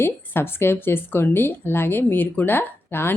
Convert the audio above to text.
Subscribe చేసుకోండి. అలాగే మీరు కూడా రాని.